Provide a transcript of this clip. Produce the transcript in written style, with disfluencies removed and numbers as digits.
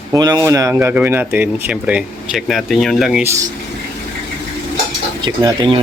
Unang-una, ang gagawin natin, syempre, check natin yung langis. Check natin yung